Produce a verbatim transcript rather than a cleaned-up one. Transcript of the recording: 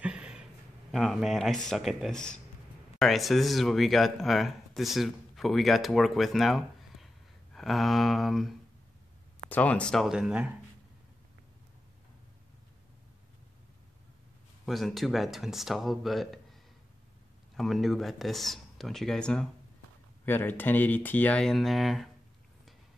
Oh man, I suck at this. All right, so this is what we got. Uh, this is what we got to work with now. Um, it's all installed in there. Wasn't too bad to install, but I'm a noob at this. Don't you guys know? We got our ten eighty T I in there.